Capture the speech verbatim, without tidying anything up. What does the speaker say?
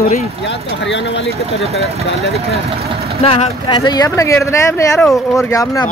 हो रही। या तो हरियाणा वाली के तरह डाल दिखा है। ना, ऐसे ही है अपना घेर देना है अपने यार, और क्या अपना।